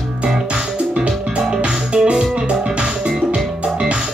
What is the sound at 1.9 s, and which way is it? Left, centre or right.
Music, right.